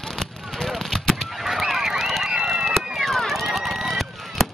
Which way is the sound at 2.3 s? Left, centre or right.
Centre.